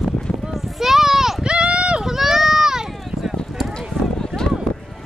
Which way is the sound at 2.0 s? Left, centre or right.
Centre.